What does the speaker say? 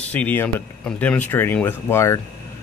CDM that I'm demonstrating with wired.